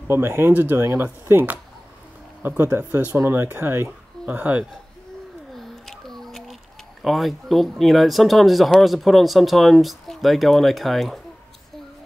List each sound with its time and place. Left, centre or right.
0.1 s speech: right
0.5 s speech: right
0.7 s speech: right
5.6 s a sound: centre
7.0 s speech: centre